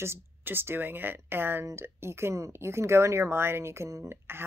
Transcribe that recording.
Just doing it. And you can go into your mind and you can